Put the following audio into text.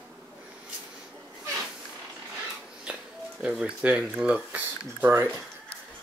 Everything looks bright.